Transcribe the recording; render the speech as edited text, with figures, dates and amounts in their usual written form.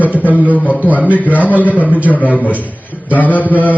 కొత్తపల్లిలో మొత్తం అన్ని గ్రామాలుగా పంపించామండి. ఆల్మోస్ట్ దాదాపుగా.